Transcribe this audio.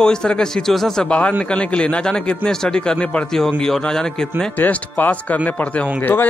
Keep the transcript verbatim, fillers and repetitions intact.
इस तरह के सिचुएशन से बाहर निकलने के लिए ना जाने कितनी स्टडी करनी पड़ती होंगी और ना जाने कितने टेस्ट पास करने पड़ते होंगे। तो।